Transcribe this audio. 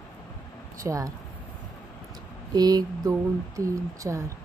4, 1 2 3 4.